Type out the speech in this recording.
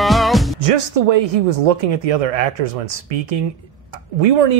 Just the way he was looking at the other actors when speaking, we weren't